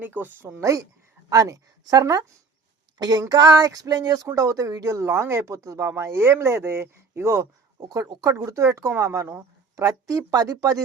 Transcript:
వస్తున్నాయి అని, సరేనా? ఇక ఇంకా ఎక్స్ప్లెయిన్ చేసుకుంటూ పోతే వీడియో లాంగ్ అయిపోతుంది మామ. ఏం లేదే, ఇగో ఒక్కటి గుర్తుపెట్టుకో మామను, ప్రతి 10 10.